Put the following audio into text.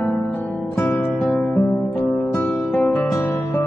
(no speech)